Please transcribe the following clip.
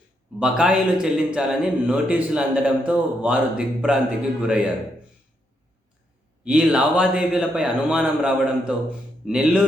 బకాయిలు చెల్లించాలని నోటీసులు అందడంతో వారు దిగ్భ్రాంతికి గురయ్యారు. ఈ లావాదేవీలపై అనుమానం రావడంతో నెల్లూరు.